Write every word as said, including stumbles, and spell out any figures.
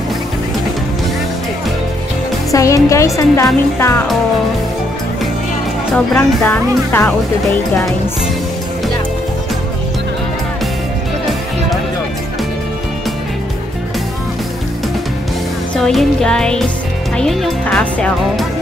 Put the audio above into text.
So ayan guys, ang daming tao. Sobrang daming tao today guys. So ayun guys, ayun yung castle.